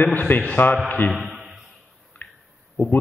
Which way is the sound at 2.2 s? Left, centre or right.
Left.